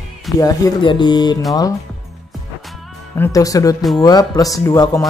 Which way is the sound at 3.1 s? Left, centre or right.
Centre.